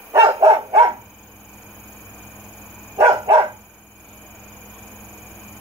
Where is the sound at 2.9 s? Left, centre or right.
Right.